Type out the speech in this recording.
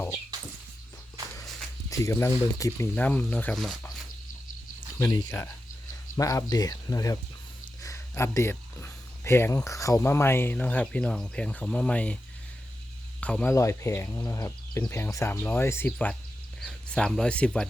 ที่กำลังเบิ่งคลิปนี้นำเนาะครับเนาะ มื้อนี้ก็ มาอัปเดตนะครับ อัปเดต แผงเข้ามาใหม่เนาะครับ พี่น้องแผงเข้ามาใหม่ เข้ามา100แผงนะครับ เป็นแผง310 วัตต์ 310 วัตต์